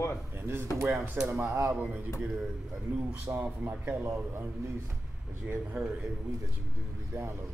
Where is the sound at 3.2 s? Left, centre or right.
Right.